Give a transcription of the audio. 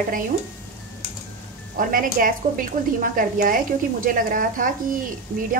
रही हूँ और मैंने गैस को बिल्कुल धीमा कर दिया है क्योंकि मुझे लग रहा था कि मीडियम।